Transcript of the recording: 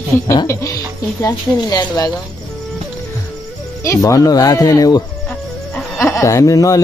हिसाब ल्याउनु भएको भन्नु भएको थियो नि ऊ, हामीले।